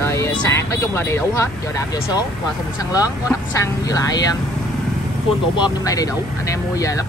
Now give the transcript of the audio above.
Rồi sạc, nói chung là đầy đủ hết, giờ đạp giờ số và thùng xăng lớn có nắp xăng với lại full bộ bơm trong đây đầy đủ. Anh em mua về lắp.